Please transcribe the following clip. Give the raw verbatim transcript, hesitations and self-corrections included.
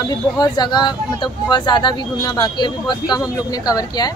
अभी बहुत जगह मतलब बहुत ज़्यादा भी घूमना बाकी है, अभी बहुत कम हम लोग ने कवर किया है।